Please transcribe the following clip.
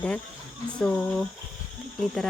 So ಈ ಥರ.